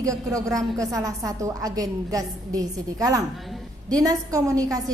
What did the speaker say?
3 kg ke salah satu agen gas di Sidikalang. Dinas Komunikasi